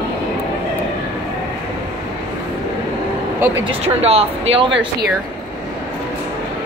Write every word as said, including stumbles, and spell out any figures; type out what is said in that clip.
Oh, it just turned off. The elevator's here.